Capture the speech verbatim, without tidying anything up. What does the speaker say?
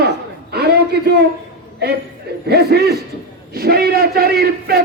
আরো কিছু ফ্যাসিস্ট স্বৈরাচারীর।